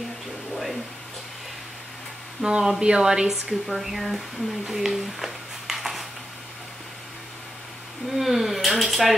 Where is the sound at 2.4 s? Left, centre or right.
Right.